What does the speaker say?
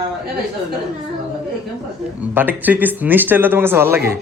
Batik three piece নিচটা হলে তোমার কাছে ভালো লাগে?